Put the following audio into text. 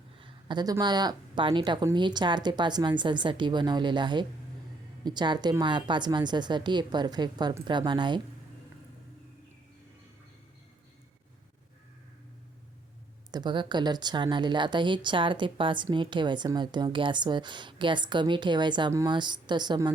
आता तुम्हाला पाणी टाकून मी हे 4 ते 5 माणसांसाठी बनवलेलं आहे. 4 ते 5 माणसासाठी हे परफेक्ट प्रमाण आहे. तर बघा कलर छान आलेला. आता हे 4 ते 5 मिनिट ठेवायचं, मग गॅसवर गॅस कमी ठेवायचा, मस्त असं.